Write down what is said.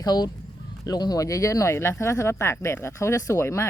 เขา ลงหัวเยอะๆหน่อยแล้วถ้าเขาตากแดดเขาจะสวยมาก